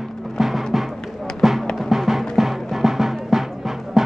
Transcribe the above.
(no speech)